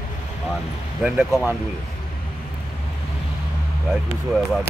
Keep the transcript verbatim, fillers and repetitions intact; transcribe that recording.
And when they come and do this, right, whosoever.